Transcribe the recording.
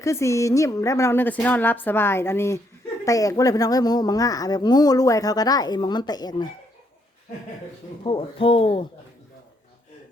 คือสียิ้มแล้วพี่น้องนึกก็สินอนรับสบายอันนี้แตกว่าเลยพี่น้องเอ้ยงูมังงะแบบงูรวยเขาก็ได้มองมันแตกนะ โพดโพ